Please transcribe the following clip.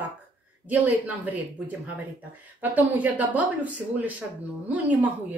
Делает нам вред, будем говорить так. Потому я добавлю всего лишь одно. Ну, не могу я.